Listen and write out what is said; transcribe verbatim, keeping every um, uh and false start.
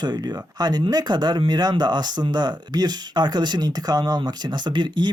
Söylüyor. Hani ne kadar Miranda aslında bir arkadaşın intikamını almak için aslında bir iyi